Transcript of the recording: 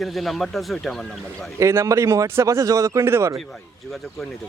যে নাম্বারটা আছে ওইটা আমার নাম্বার ভাই। এই নাম্বারে ইমো হোয়াটসঅ্যাপ আছে, যোগাযোগ করে নিতে পারবে। জি ভাই, যোগাযোগ করে নিতে।